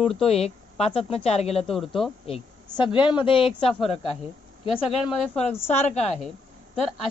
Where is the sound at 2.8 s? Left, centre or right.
Left.